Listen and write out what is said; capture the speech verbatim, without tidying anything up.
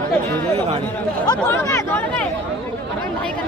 ओ दौड़ गए दौड़ गए।